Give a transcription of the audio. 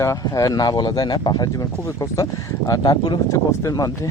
না বলা যায় না, পাহাড় জীবন খুবই কষ্ট। আর তারপরে হচ্ছে কষ্টের মধ্যে।